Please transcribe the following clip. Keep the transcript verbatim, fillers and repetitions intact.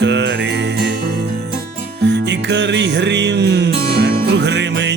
Карі, і карий грім у гримені.